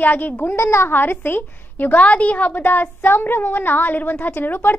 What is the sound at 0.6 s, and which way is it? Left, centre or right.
Speech, left.